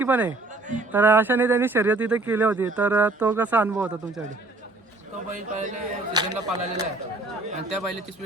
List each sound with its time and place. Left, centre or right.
0.0 s speech: centre
5.3 s speech: centre